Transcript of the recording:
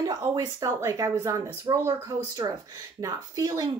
I always felt like I was on this roller coaster of not feeling